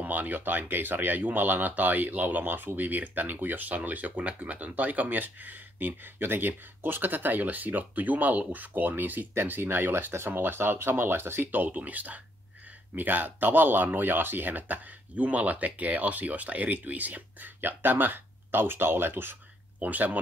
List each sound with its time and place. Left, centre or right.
0.0 s speech: right
9.3 s speech: right
19.8 s speech: right